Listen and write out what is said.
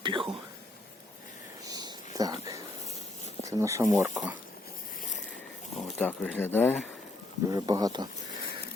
Успіху. Так, це наша морква. Отак виглядає. Дуже багато.